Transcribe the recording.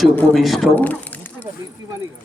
উপবিষ্ট।